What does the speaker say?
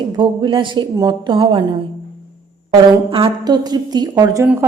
ভোগবিলাসে মত্ত হওয়া নয়, বরং আত্মতৃপ্তি অর্জন করা।